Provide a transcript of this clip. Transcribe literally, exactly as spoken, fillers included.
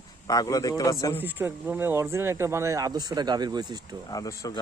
পাগুলো দেখতে পাচ্ছেন। বৈশিষ্ট্য একদম অরিজিনাল একটা মানে আদর্শটা গাভীর বৈশিষ্ট্য। আদর্শ।